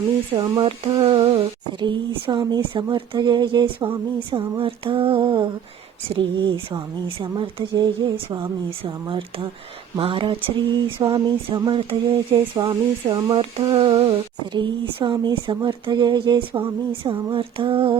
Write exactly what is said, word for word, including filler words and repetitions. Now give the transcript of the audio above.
Samarth. Shri Swami Samarth Jai Jai Swami Samarth. Shri Swami Samarth Jai Jai Swami Samarth. Maharaj Shri Swami Samarth Jai Jai Swami Samarth. Shri Swami Samarth Jai Jai Swami Samarth.